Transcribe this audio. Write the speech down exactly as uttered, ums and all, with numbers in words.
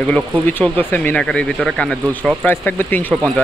এগুলো খুবই চলতেছে মিনাকারির ভিতরে কানের দুল সহ, প্রাইস থাকবে তিনশো পঞ্চাশ।